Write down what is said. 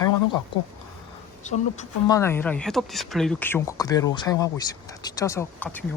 사용하는 것 같고, 선루프뿐만 아니라 이 헤드업 디스플레이도 기존 거 그대로 사용하고 있습니다. 뒷좌석 같은 경우.